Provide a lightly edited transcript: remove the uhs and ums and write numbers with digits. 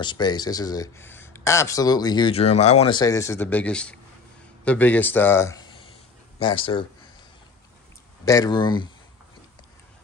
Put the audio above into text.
Space. This is a absolutely huge room. I want to say this is the biggest master bedroom.